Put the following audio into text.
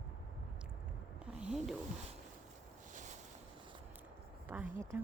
ถ่ายให้ดู ป่าเห็ดทั้ง